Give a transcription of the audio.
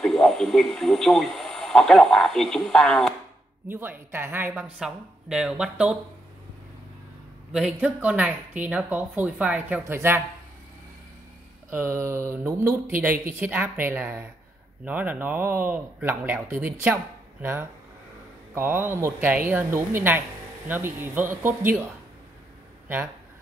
Rửa thì nên rửa trôi, hoặc cái lọc ảo thì chúng ta. Như vậy cả hai băng sóng đều bắt tốt. Về hình thức con này thì nó có phôi phai theo thời gian. Núm nút thì đây, cái chiết áp này là nó lỏng lẻo từ bên trong. Đó. Có một cái núm bên này nó bị vỡ cốt nhựa. Đó.